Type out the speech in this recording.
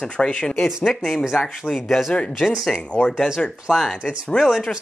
Its nickname is actually desert ginseng or desert plant. It's real interesting.